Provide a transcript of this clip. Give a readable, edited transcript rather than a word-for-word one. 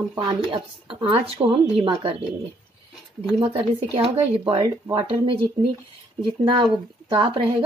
हम पानी, अब आंच को हम धीमा कर देंगे। धीमा करने से क्या होगा, ये बॉइल्ड वाटर में जितना वो ताप रहेगा।